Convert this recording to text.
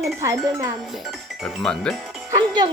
밟으면 안 돼. 밟으면 안 돼? 함정.